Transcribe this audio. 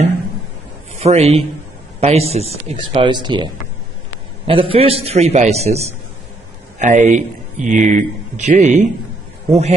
Free bases exposed here. Now the first three bases, A, U, G, will have